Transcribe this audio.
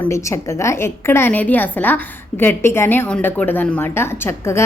చక్కగా ఎక్కడ అనేది అసలు గట్టిగానే ఉండకూడదు అనమాట. చక్కగా.